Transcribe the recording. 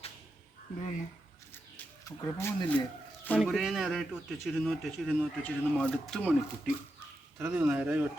ഇത് വന്നു. ഉക്രപ്പം വന്നില്ലേ? കുറേ നേരമായിട്ട് ഒറ്റച്ചിരുന്ന് ഒറ്റച്ചിരുന്ന് ഒറ്റച്ചിരുന്ന് മടുത്തു മണിക്കുട്ടി. ഇത്ര നേരമായി.